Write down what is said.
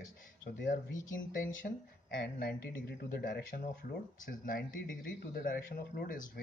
So they are weak in tension and 90 degree to the direction of load. Since 90 degree to the direction of load is